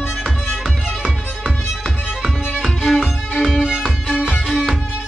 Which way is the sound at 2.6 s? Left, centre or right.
Centre.